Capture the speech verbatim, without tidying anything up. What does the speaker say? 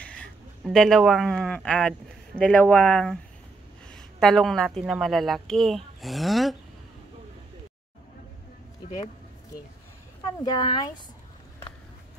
Dalawang, uh, dalawang talong natin na malalaki. Huh? You did? Okay. And guys.